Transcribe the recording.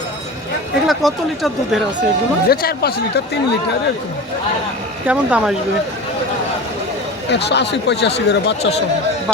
এগুলা কত লিটার দুধের আছে এগুলো? যে 4-5 লিটার, 3 লিটার এরকম। কেমন দাম আসবে? 180-85 করে বাচ্চা সহ।